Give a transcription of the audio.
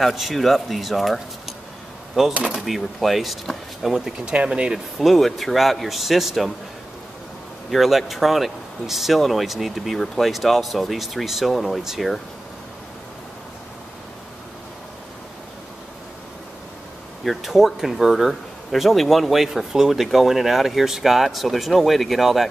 How chewed up these are. Those need to be replaced. And with the contaminated fluid throughout your system, your electronic, these solenoids need to be replaced also. These three solenoids here. Your torque converter, there's only one way for fluid to go in and out of here, Scott, so there's no way to get all that